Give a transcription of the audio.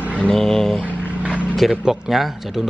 Ini gearboxnya, jadi untuk